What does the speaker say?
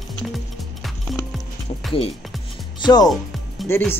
Okay, so there is.